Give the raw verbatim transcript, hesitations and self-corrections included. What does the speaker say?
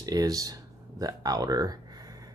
Is the outer.